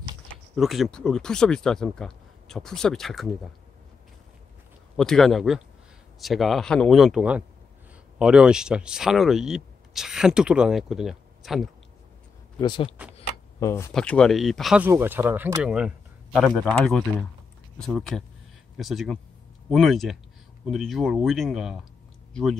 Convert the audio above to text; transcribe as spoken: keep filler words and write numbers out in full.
이렇게 지금 여기 풀섭이 있지 않습니까? 저 풀섭이 잘 큽니다. 어떻게 하냐고요? 제가 한 오 년 동안 어려운 시절 산으로 잎 잔뜩 돌아다녔거든요. 산으로. 그래서 어, 박주가리 이 하수오가 자라는 환경을 나름대로 알거든요. 그래서 이렇게, 그래서 지금 오늘 이제 오늘이 유월 오일인가 유월